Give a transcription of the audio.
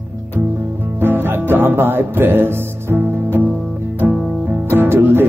I've done my best to live.